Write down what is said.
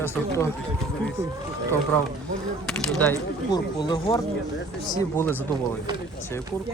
Чесно, хто брав людей курку Леггорн, всі були задоволені цією куркою.